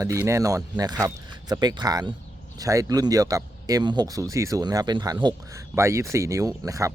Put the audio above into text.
ดีแน่นอนนะครับ สเปคผานใช้รุ่นเดียวกับ M6040 นะครับ เป็นผาน6ใบ24 นิ้วนะครับ